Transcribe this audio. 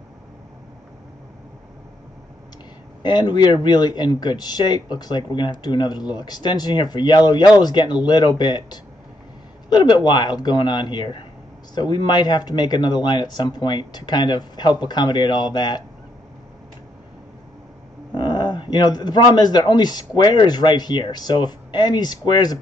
And we are really in good shape. Looks like we're going to have to do another little extension here for yellow. Yellow's getting a little bit wild going on here. So we might have to make another line at some point to kind of help accommodate all that. You know, the problem is their only square is right here. So if any squares